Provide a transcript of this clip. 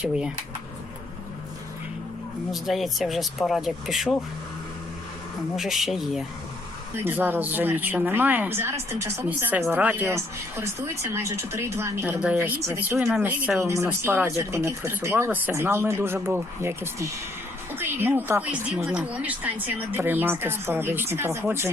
Працює. Ну, здається, вже спорадик пішов, а може, ще є. Зараз вже нічого немає. Зараз тимчасовим захистом Місцеве радіо. ЄС користуються майже 4,2 мільйони українців, які РДС працює на місцевому, втекли від війни з на спорадіку не Росією, серед яких третина – це працювало, сигнал не діти. дуже був якісний. У Києві рух Ну, так от можна поїздів метро між станціями приймати Деміївська, спорадичні Либідська проходження.